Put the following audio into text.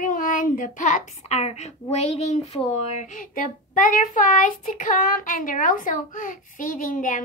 Everyone, the pups are waiting for the butterflies to come, and they're also feeding them.